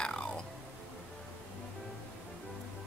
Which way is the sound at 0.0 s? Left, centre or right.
Centre.